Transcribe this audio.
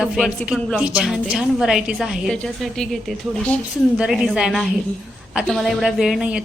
Friends, पण किती छान छान व्हरायटीज आहेत. त्याच्यासाठी घेते थोडीशी. खूप सुंदर डिझाईन आहे. आता मला एवढा वेळ नाही आहे.